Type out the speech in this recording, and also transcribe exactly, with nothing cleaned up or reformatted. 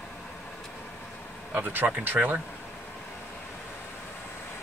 of the truck and trailer.